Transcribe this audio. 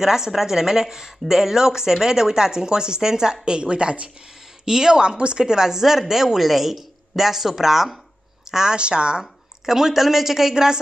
Grasă, dragile mele, deloc se vede, uitați, în consistența ei, uitați. Eu am pus câteva zări de ulei deasupra, așa, că multă lume zice că e grasă.